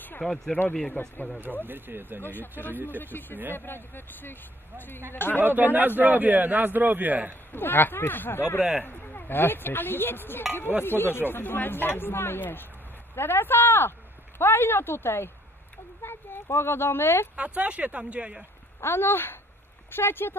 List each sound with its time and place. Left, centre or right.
0.2 s speech: centre
1.0 s speech: left
1.6 s speech: right
2.2 s speech: left
2.7 s a man's voice: right
3.0 s speech: left
5.4 s a man's voice: right
7.5 s speech: left
17.4 s speech: right
18.8 s speech: left